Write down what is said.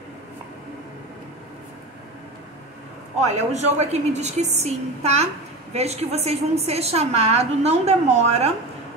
Olha, o jogo aqui me diz que sim, tá? Vejo que vocês vão ser chamados, não demora.